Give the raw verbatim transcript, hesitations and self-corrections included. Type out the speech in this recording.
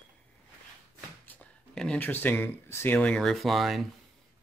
An interesting ceiling roof line.